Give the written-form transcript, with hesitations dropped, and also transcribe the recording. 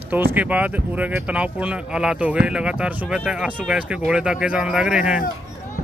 तो उसके बाद पूरे के तनावपूर्ण हालात हो गए। लगातार सुबह तक आंसू गैस के गोले दागे जाने लग रहे हैं।